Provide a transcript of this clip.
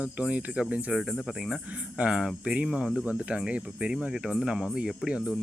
தோணிட்டு இருக்கு அப்படின்னு சொல்லிட்டு வந்து பார்த்தீங்கன்னா பெரியம்மா வந்து வந்துட்டாங்க. இப்போ பெரியம்மா கிட்ட வந்து நம்ம வந்து எப்படி வந்து.